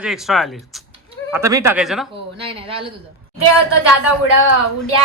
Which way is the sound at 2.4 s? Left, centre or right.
Centre.